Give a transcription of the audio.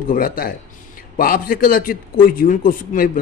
घबराता है। पाप से कदाचित कोई जीवन को सुखमय।